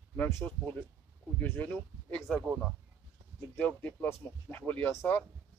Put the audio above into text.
Même chose pour le coup de genou hexagonal. نبداو ب déplacement نحو اليسار.